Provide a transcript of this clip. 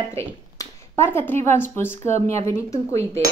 3. Partea 3 v-am spus că mi-a venit încă o idee.